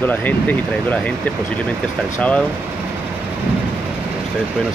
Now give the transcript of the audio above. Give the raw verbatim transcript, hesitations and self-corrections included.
La gente y trayendo la gente posiblemente hasta el sábado. Como ustedes pueden